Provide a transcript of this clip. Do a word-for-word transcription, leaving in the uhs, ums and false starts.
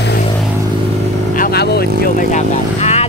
Aku gak bojo sampean.